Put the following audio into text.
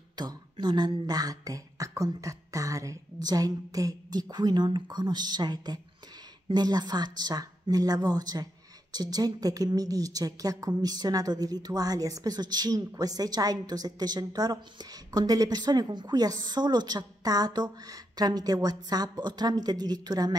Non andate a contattare gente di cui non conoscete nella faccia, nella voce. C'è gente che mi dice che ha commissionato dei rituali, ha speso 500, 600, 700 euro con delle persone con cui ha solo chattato tramite WhatsApp o tramite addirittura mail.